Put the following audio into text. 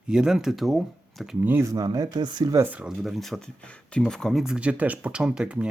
Jeden tytuł, taki mniej znany, to jest Sylwester od wydawnictwa Team of Comics, gdzie też początek mnie